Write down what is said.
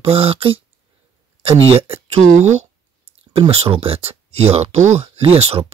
باقي أن يأتوه بالمشروبات، يعطوه ليشرب.